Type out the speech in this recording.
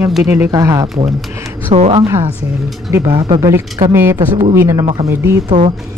Yung binili kahapon. So, ang hassle, 'di ba? Babalik kami, tapos uuwi na naman kami dito.